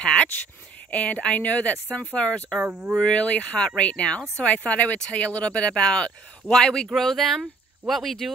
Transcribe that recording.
Patch. And I know that sunflowers are really hot right now, so I thought I would tell you a little bit about why we grow them, what we do.